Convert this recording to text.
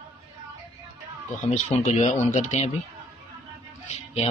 तो हम इस फ़ोन को जो है ऑन करते हैं अभी।